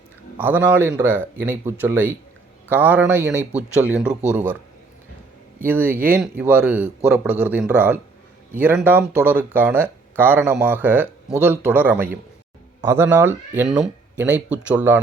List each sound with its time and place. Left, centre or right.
0.3 s a man's voice: centre
5.6 s a man's voice: centre